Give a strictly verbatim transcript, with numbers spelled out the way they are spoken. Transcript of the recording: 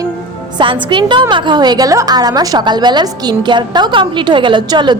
সানস্ক্রিনটাও মাখা হয়ে গেল আর আমার সকালবেলার স্কিন কেয়ারটাও কমপ্লিট হয়ে গেল। চলো।